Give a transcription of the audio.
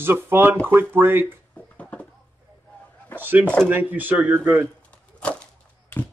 This is a fun, quick break. Simpson, thank you, sir. You're good.